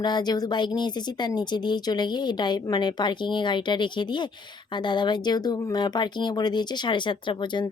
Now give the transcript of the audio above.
আমরা যেহেতু বাইক নিয়ে এসেছি, তার নিচে দিয়েই চলে গিয়ে মানে পার্কিংয়ে গাড়িটা রেখে দিয়ে, আর দাদাভাই যেহেতু পার্কিংয়ে বলে দিয়েছে 7:30 পর্যন্ত।